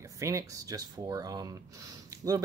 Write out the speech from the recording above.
Phoenix, just for a little bit.